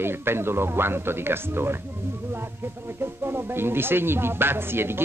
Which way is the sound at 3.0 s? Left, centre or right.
Right.